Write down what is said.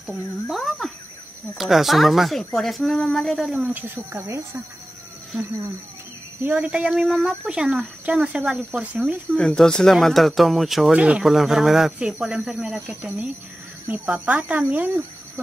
Tumbaba. ¿A su mamá? Sí, por eso a mi mamá le duele mucho su cabeza. Y ahorita ya mi mamá pues ya no se vale por sí misma. Entonces la maltrató mucho Oliver, sí, por la enfermedad. Sí, por la enfermedad que tenía. Mi papá también.